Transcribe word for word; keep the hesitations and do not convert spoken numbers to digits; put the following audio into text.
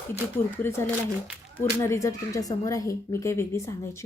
किती कुरकुरीत झालेला आहे. पूर्ण रिझल्ट तुमच्यासमोर आहे, मी काही वेगळी सांगायची.